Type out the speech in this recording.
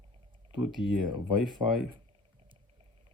Тут є Wi-Fi.